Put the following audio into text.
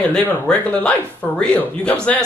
Living a regular life, for real. You get what I'm saying?